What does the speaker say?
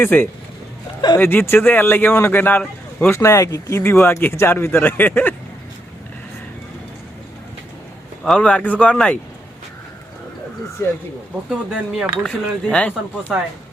দিছে, ওই জিতছে যে এর লাগে মনে করেন আর হুশ নাই আর কি, কি দিব আর কি চার ভিতরে। অল্প আর কিছু করার নাই। বক্তব্য দেন মিয়া, বরিশালের যে হ্যাঁ? পোষান পোষায়।